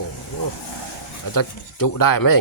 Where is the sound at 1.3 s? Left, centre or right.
Left.